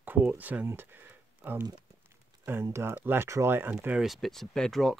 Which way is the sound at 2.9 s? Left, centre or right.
Right.